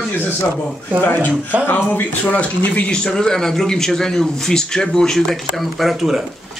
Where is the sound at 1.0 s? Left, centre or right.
Left.